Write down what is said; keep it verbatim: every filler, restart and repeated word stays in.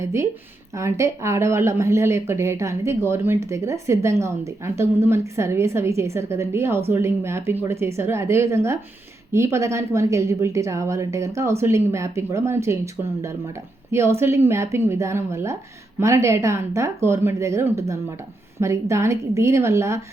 అనేది, అంటే ఆడవాళ్ళ, మహిళల యొక్క డేటా అనేది గవర్నమెంట్ దగ్గర సిద్ధంగా ఉంది. అంతకుముందు మనకి సర్వేస్ అవి చేశారు కదండి, house holding mapping కూడా చేశారు. అదేవిధంగా ఈ పథకానికి మనకి ఎలిజిబిలిటీ రావాలంటే కనుక house holding mapping కూడా మనం చేయించుకుని ఉండాలన్నమాట. ఈ house holding mapping విధానం వల్ల మన డేటా అంతా గవర్నమెంట్ దగ్గర ఉంటుందన్నమాట. మరి దానికి దీనివల్ల.